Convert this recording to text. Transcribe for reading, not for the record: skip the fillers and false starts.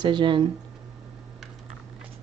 Decision.